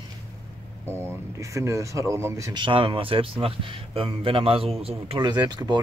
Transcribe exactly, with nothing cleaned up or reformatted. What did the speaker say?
Und ich finde, es hat auch immer ein bisschen Charme, wenn man es selbst macht. Ähm, wenn er mal so, so tolle selbstgebaute